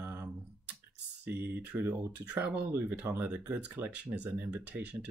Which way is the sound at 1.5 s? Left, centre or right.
Right.